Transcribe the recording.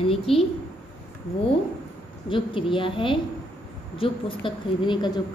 यानी कि वो जो क्रिया है, जो पुस्तक खरीदने का जो।